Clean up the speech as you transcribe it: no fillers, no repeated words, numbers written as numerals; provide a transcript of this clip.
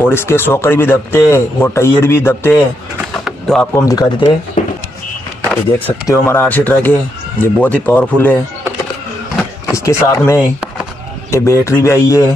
और इसके सॉकर भी दबते हैं और टायर भी दबते हैं, तो आपको हम दिखा देते हैं। ये देख सकते हो हमारा आरसी ट्रक है, ये बहुत ही पावरफुल है। इसके साथ में ये बैटरी भी आई है।